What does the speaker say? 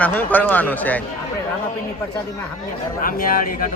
શું કરવાનું છે આજ? આપણે રામાપીરની પ્રસાદીમાં હમ્યા કરવાની.